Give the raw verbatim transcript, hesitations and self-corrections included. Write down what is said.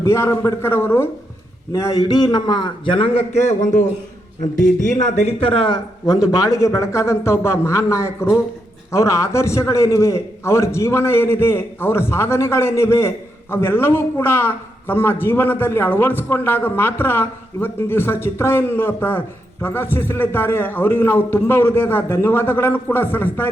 B R Ambedkar ಅವರು ನ- ಇಡೀ ನಮ್ಮ ಜನಾಂಗಕ್ಕೆ ಒಂದು ದ- ದೀನ ದಲಿತರ ಒಂದು ಬಾಳಿಗೆ ಬೆಳಕಾದಂಥ ಒಬ್ಬ ಮಹಾನ್ ನಾಯಕರು. ಅವರ ಆದರ್ಶಗಳೇನಿವೆ, ಅವರ ಜೀವನ ಏನಿದೆ, ಅವರ ಸಾಧನೆಗಳೇನಿವೆ, ಅವೆಲ್ಲವೂ ಕೂಡ ತಮ್ಮ ಜೀವನದಲ್ಲಿ ಅಳವಡಿಸ್ಕೊಂಡಾಗ ಮಾತ್ರ ಇವತ್ತಿನ ದಿವಸ ಚಿತ್ರ ಏನು ಪ್ರ ಪ್ರದರ್ಶಿಸಲಿದ್ದಾರೆ. ಅವರಿಗೆ ನಾವು ತುಂಬ ಹೃದಯದ ಧನ್ಯವಾದಗಳನ್ನು ಕೂಡ ಸಲ್ಲಿಸ್ತಾ.